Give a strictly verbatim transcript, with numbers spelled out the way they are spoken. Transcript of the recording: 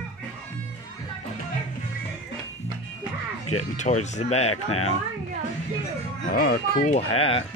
Getting towards the back now. Oh, a cool hat.